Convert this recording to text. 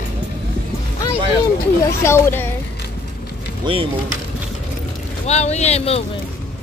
I am to your shoulder. We ain't moving. Why we ain't moving?